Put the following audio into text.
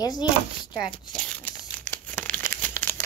Here's the instructions.